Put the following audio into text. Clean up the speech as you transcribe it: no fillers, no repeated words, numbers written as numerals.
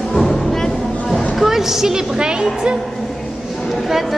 كلشي اللي بغيت.